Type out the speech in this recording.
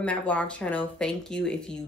That vlog channel, thank you. If you